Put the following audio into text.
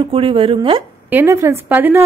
கூடி வருங்க. என்ன ஃப்ரெண்ட்ஸ், 16.